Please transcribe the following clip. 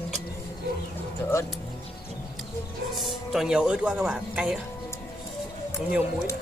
Cho ớt. Cho nhiều ớt quá các bạn, cay á. Nhiều muối.